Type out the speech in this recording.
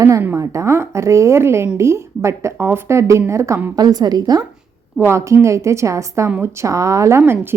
అనమాట. రేర్ లేండి, but after dinner కంపల్సరీగా వాకింగ్ అయితే చేస్తాము. చాలా మంచిది.